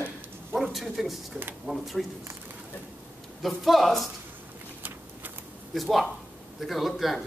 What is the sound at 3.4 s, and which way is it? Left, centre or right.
Speech, centre.